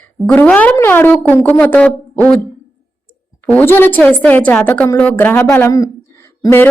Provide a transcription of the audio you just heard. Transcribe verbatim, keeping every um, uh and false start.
గురువారం నాడు కుంకుమతో పూజలు చేస్తే జాతకంలో గ్రహబలం మెరు.